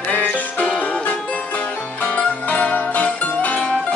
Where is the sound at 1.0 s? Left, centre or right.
Left.